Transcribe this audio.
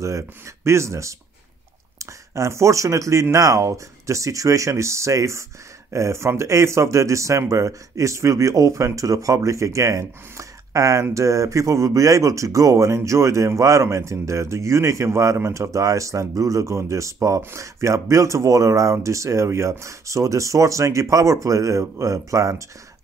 The business. Unfortunately, now the situation is safe. From the 8th of the December, it will be open to the public again, and people will be able to go and enjoy the environment in there, the unique environment of the Iceland Blue Lagoon, the spa. We have built a wall around this area, so the Svartsengi power plant.